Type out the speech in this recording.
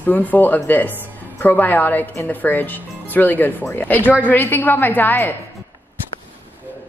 Spoonful of this probiotic in the fridge. It's really good for you. Hey George, what do you think about my diet?